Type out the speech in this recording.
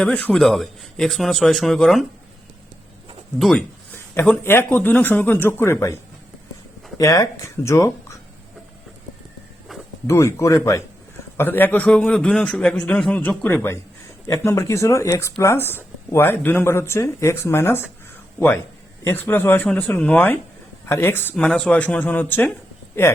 যাবে, সুবিধা হবে। X minus Y সমীকরণ 2। এখন 1 ও 2 নং সমীকরণ যোগ করে পাই, 1 যোগ 2 করে পাই, অর্থাৎ 1 ও সমীকরণ 2 নং, 1 ও 2 নং সমীকরণ যোগ করে পাই। 1 নম্বর কি ছিল? X plus Y, 2 নম্বর হচ্ছে x minus y। X plus y সমান ছিল 9, আর x minus Y সমান সমান হচ্ছে 1।